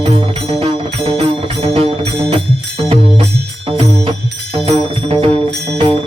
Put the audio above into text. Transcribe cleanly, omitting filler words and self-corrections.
(no speech)